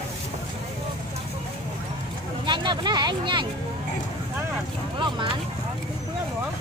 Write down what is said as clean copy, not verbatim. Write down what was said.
ញ៉ាញ់នៅប៉ុណ្ណាឯងញ៉ាញ់ឡម៉ាន។